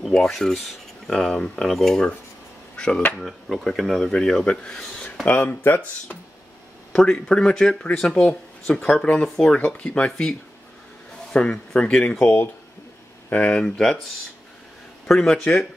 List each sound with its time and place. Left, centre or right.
0.3 s speech: centre
2.8 s speech: left
3.2 s speech: centre
5.2 s speech: left
6.9 s speech: centre
11.3 s speech: centre
13.6 s speech: centre
15.3 s speech: centre